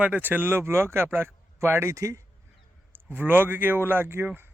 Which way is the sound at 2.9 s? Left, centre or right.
Right.